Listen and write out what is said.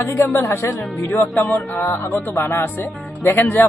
খাকি Campbell হাঁসের video একটা মোর আগত বানা আছে, দেখেন যে।